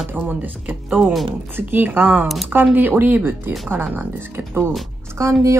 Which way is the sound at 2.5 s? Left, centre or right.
Right.